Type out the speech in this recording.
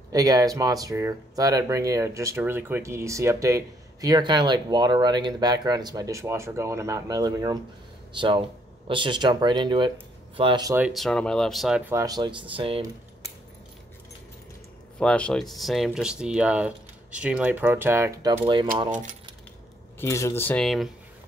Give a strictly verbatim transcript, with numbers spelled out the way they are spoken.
Hey guys, Monster here. Thought I'd bring you just a really quick E D C update. If you hear kind of like water running in the background, it's my dishwasher going. I'm out in my living room. So let's just jump right into it. Flashlight, start on my left side. Flashlight's the same. Flashlight's the same, just the uh, Streamlight ProTac double A model. Keys are the same.